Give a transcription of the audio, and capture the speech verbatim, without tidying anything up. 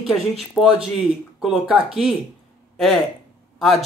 Que a gente pode colocar aqui é a